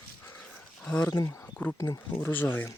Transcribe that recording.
Гарним крупним врожаєм.